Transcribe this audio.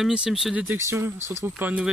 Amis, c'est Monsieur Détection, on se retrouve pour une nouvelle